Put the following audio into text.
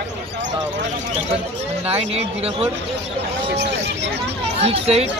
980468।